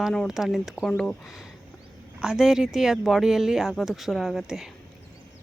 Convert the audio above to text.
ನೋಡ್ತಾ ನಿಂತ್ಕೊಂಡು ಅದೇ ರೀತಿ ಅದು ಬಾಡಿಯಲ್ಲಿ ಆಗೋದಕ್ಕೆ ಶುರು ಆಗುತ್ತೆ.